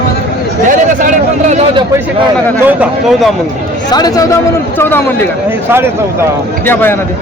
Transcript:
द्यायले का 15.5? जाऊ द्या, पैसे काढू नका. 14, 14 म्हणून. 14.5 म्हणून 14 म्हणले का? 14.5. द्या बायाना द्या.